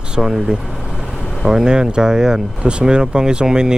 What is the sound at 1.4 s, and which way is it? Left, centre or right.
Speech, centre.